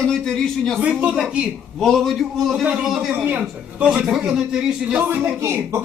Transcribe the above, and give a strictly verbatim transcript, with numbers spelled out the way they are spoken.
Виконуйте рішення суду. Ви хто такі? Володю Володимир Покажіть Володимирович. документи. Хто ви Значить, такі? виконуйте рішення Хто ви суду. такі?